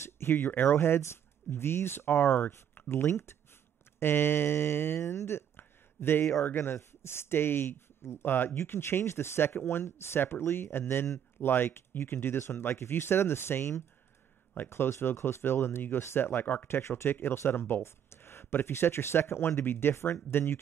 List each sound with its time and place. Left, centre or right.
0.0 s speech: left
3.0 s speech: left
5.6 s a sound: left
6.4 s speech: left